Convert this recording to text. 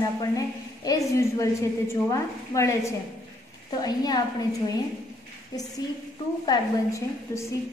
આપણને as usual છે તે જોવા મળે છે. તો અહીંયા આપણે જોઈએ કે C2 carbon છે, તો સી.